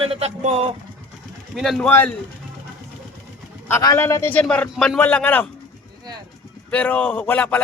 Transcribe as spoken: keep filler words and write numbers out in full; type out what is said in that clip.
Natakbo, minanwal. Akala natin sir, mar- manual lang ano. Pero wala pala.